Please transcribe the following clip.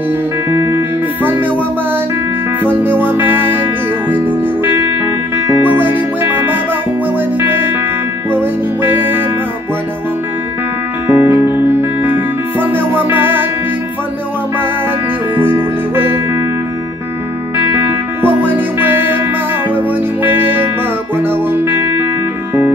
Mfalme wa amani, mfalme wa amani, uinuliwe. Wewe ni mwema Baba, wewe ni mwema, wewe ni mwema Bwana wangu. Mfalme wa amani, mfalme wa amani, uinuliwe. Wewe ni mwema, wewe ni mwema Bwana wangu.